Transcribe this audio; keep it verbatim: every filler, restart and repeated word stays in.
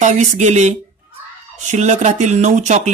सत्तावीस गेले, शिल्लक राहतील नऊ चॉकलेट.